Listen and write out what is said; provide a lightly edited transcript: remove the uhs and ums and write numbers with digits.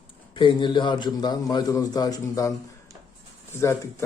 Peynirli harcımdan, maydanozlu harcımdan düzelttikten.